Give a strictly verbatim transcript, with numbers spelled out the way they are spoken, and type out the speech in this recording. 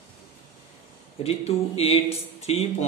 Ritu eats three.